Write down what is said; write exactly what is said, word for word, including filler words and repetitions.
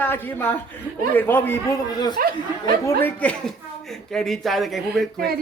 อาชีมาผมเห็นพ่อวีพูด แกพูดไม่เก่ง แกดีใจแต่แกพูดไม่